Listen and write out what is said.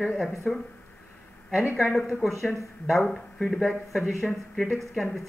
Episode. Any kind of the questions, doubt, feedback, suggestions, critics can be